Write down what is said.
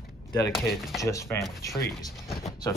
dedicated to just family trees. So